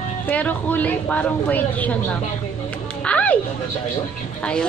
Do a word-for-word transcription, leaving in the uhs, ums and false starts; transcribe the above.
Pero kulay parang white siya na. Ay! Ayaw.